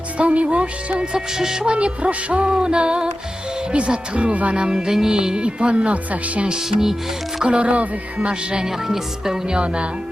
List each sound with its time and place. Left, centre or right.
0.2 s speech: right
0.4 s music: right
1.4 s music: centre
1.6 s music: right
2.6 s speech: right
3.7 s music: right
4.2 s speech: right
4.5 s music: right
4.9 s music: centre
5.1 s music: right
6.7 s music: centre
7.4 s music: right
8.3 s music: right
8.6 s speech: centre